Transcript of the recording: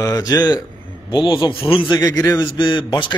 Же болбосо Фрунзеге киребизби, башка.